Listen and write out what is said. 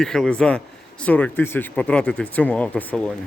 Їхали за 40 тисяч потратити в цьому автосалоні.